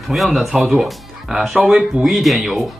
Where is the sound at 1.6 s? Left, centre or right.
Centre.